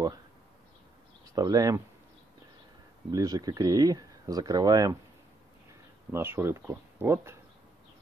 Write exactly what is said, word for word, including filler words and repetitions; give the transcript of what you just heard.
Вставляем ближе к икре и закрываем нашу рыбку. Вот.